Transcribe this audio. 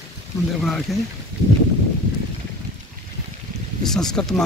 मंदिर बना रखे है। ये संस्कृत।